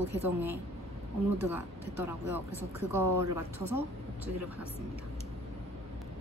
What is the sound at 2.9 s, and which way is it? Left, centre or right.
Speech, centre.